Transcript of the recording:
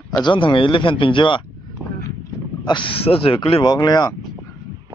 Achon thang elephant bing chiva. As, aja kali vang le ya.